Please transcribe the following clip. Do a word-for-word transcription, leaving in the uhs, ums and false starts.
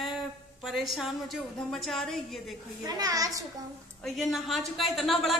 परेशान मुझे उधम मचा रहे। ये देखो, ये मैं नहा चुका हूँ और ये नहा चुका है, इतना बड़ा।